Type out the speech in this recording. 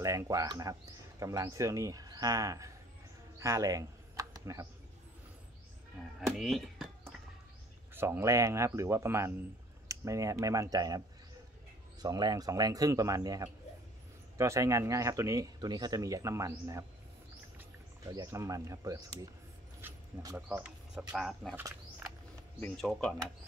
แรงกว่านะครับกำลังเครื่องนี่5แรง นะครับ อันนี้ 2แรงนะครับ หรือว่าประมาณ ไม่มั่นใจนะครับ2แรง2แรงครึ่งประมาณนี้ครับ ก็ใช้งานง่ายครับตัวนี้เขาจะมีแยกน้ำมันนะครับ ก็แยกน้ำมันครับ เปิดสวิตช์ นะแล้วก็สตาร์ทนะครับ ดึงโช้คก่อนนะครับ